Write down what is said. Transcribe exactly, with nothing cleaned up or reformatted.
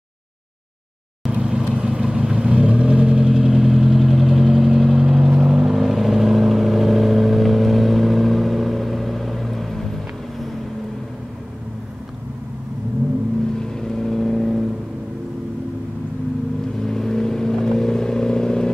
(no speech)